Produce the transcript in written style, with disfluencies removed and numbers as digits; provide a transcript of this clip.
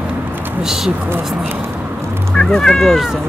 Вообще классный. Ну да, продолжится.